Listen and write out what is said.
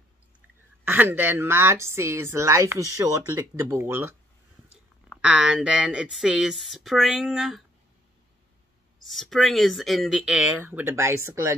And then March says, life is short, lick the bowl. And then it says, spring is in the air with the bicycle.